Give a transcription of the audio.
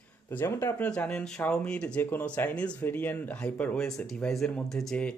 তো যেমনটা আপনারা জানেন, শাওমির যে কোনো Chinese variant hyper OS ডিভাইসের মধ্যে যে